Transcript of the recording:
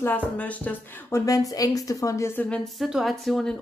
Lassen möchtest und wenn es Ängste von dir sind, wenn es Situationen